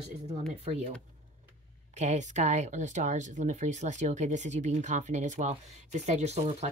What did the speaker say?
Is the limit for you. Okay, sky or the stars is the limit for you, celestial. Okay, this is you being confident as well. As I said, your solar plexus.